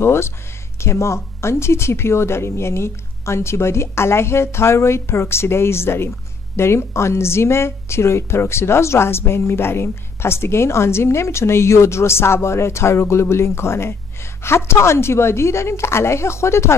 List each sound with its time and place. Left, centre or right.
0.0 s speech: left